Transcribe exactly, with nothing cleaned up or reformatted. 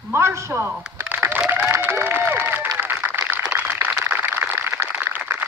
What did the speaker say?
Marshall.